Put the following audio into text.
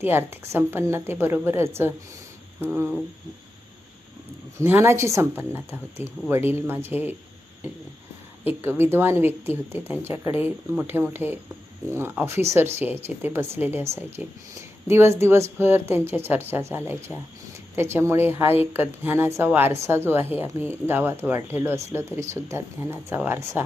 ती आर्थिक संपन्नतेबरोबरच ज्ञानाची संपन्नता होती. वडील माझे एक विद्वान व्यक्ती होते. त्यांच्याकडे मोठे मोठे ऑफिसर्स यायचे, ते बसलेले असायचे. दिवस दिवसभर त्यांच्या चर्चा चालायच्या. त्याच्यामुळे हा एक ज्ञानाचा वारसा जो आहे, आम्ही गावात वाढलेलो असलो तरीसुद्धा ज्ञानाचा वारसा.